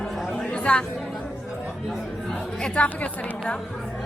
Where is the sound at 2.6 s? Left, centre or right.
Left.